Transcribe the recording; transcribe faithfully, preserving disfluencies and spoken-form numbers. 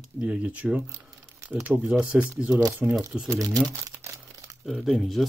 diye geçiyor. E, çok güzel ses izolasyonu yaptığı söyleniyor. E, deneyeceğiz.